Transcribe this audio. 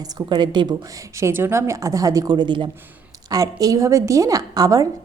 কুকারে দেবো, সেই জন্য আমি আধা আধি করে দিলাম। আর এইভাবে দিয়ে না আবার।